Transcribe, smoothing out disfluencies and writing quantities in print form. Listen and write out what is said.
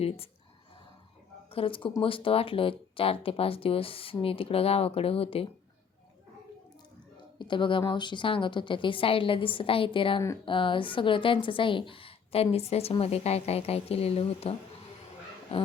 खरंच खूप मस्त वाटलं. 4 ते 5 दिवस मी तिकडं गावाकडे होते. इथं बघा, मावशी सांगत होत्या, ते साईडला दिसत आहे ते रान सगळं त्यांचंच आहे. त्यांनीच त्याच्यामध्ये काय काय काय केलेलं होतं.